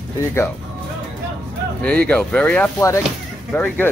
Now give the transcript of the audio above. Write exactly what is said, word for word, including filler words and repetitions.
There you go. There you go. Very athletic. Very good.